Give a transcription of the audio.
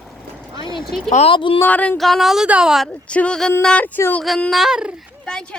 Aynen çekin. Aa, bunların kanalı da var. Çılgınlar çılgınlar. Ben.